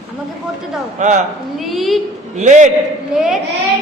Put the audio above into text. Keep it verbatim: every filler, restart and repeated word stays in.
আমাকে পড়তে দাও। হ্যাঁ। Late. Late. Late.